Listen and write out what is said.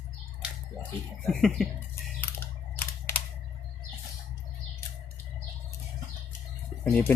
อันนี้เป็น